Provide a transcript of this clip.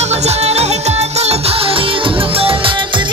बजा रहे काजल थारी धुन।